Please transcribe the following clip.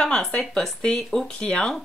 Commencé à être posté aux clientes.